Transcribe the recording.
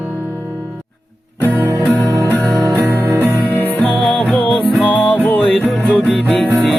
Знову, знову йдуть у бій бійці.